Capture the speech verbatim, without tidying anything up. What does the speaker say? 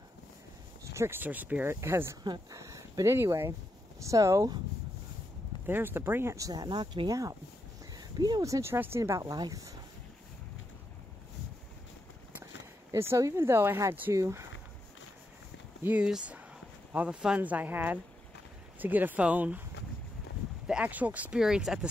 It's trickster spirit, 'cause, but anyway, so there's the branch that knocked me out. But you know what's interesting about life? Is so even though I had to use all the funds I had to get a phone, the actual experience at the